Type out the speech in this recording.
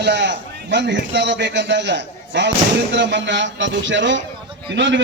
ಮನ್ ಹಿತ್ತಾದ ಬೇಕಂದಾಗ ಬಹಳ ದೂರಿಂದ್ರ ಮನ್ನ ತಂದು ಹುಷಾರು. ಇನ್ನೊಂದು.